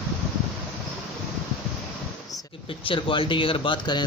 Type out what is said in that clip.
Picture quality की अगर बात करें।